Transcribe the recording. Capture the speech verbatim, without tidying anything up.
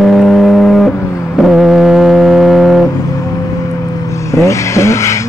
(no speech)